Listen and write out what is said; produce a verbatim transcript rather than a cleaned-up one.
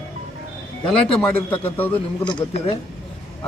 ಗಲಾಟೆ ಮಾಡಿರ್ತಕ್ಕಂಥದ್ದು ನಿಮಗೂ ಗೊತ್ತಿದೆ.